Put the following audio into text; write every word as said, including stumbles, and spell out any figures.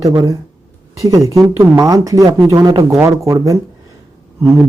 পারে, ঠিক আছে? কিন্তু মান্থলি আপনি যখন একটা গড় করবেন।